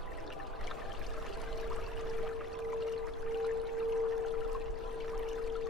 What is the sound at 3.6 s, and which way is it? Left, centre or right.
Music, left.